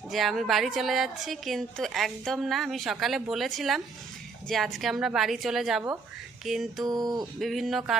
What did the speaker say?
যে আমি বাড়ি চলে যাচ্ছি, কিন্তু একদম না। আমি সকালে বলেছিলাম যে আজকে আমরা বাড়ি চলে যাব, কিন্তু বিভিন্ন কারণে।